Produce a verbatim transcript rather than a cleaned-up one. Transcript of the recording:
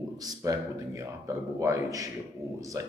Спеку дня, перебуваючи у.